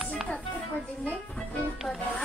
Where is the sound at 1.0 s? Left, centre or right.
Left.